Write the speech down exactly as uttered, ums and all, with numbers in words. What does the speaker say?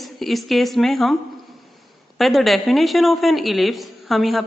इस केस में हम by the definition of an ellipse हम यहाँ।